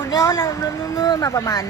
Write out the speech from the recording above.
เนี่ยมาประมาณ